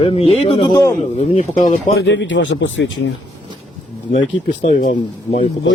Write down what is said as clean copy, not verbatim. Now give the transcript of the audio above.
Я їду додому. Ви мені показали паспорт. Пред'явіть ваше посвідчення. На якій підставі вам маю показати?